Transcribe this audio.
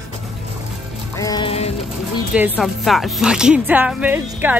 And we did some fat fucking damage. God.